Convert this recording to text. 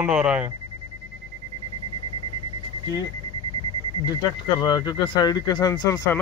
हो रहा है कि डिटेक्ट कर रहा है, क्योंकि साइड के सेंसर्स है ना।